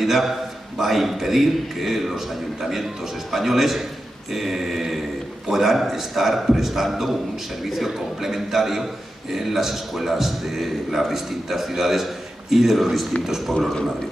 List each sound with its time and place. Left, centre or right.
0.0 s a man's voice: centre
3.3 s a man's voice: centre